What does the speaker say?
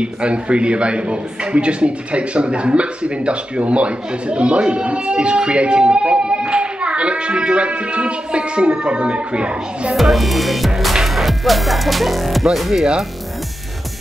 And freely available. We just need to take some of this massive industrial might that at the moment is creating the problem and actually direct it towards fixing the problem it creates. What's that, Poppet? Right here.